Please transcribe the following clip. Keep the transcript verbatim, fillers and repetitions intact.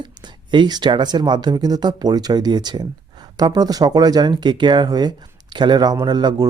এই স্ট্যাটাসের মাধ্যমে কিন্তু তার পরিচয় দিয়েছেন। তো আপনারা তো সকলেই জানেন, কেকেআর হয়ে খেলে রহমানুল্লাহ।